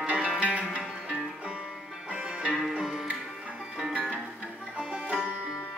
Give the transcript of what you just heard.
(no speech)